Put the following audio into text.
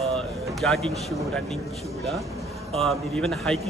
Jogging shoe, running shoe కూడా. మీరు even hiking.